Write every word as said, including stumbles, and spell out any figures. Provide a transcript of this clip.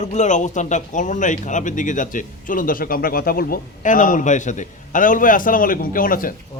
গুলোর অবস্থানটা ক্রমান্বয়ে খারাপের দিকে যাচ্ছে। চলুন দর্শক, আমরা কথা বলবো এনামুল ভাইয়ের সাথে। এনামুল ভাই, আসসালামু আলাইকুম, কেমন আছেন?